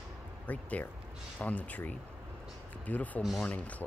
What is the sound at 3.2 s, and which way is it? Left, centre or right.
Speech, centre.